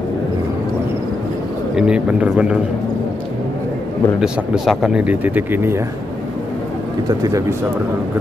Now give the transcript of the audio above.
Ini bener-bener berdesak-desakan nih di titik ini ya. Kita tidak bisa bergerak.